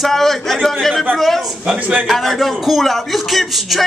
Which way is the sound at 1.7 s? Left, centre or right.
Right.